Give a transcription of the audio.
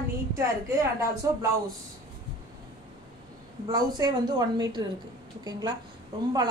நீட்டாக இருக்குது. And also ப்ளவுஸே வந்து 1 மீட்டர் இருக்குது. ஓகேங்களா? ரொம்ப.